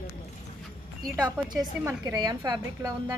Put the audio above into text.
ఈ టాప్ వచ్చేసి మనకి రేయాన్ ఫ్యాబ్రిక్లో ఉందండి.